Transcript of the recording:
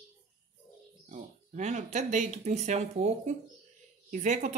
Ó, tá vendo? Eu até deito o pincel um pouco e vê que eu tô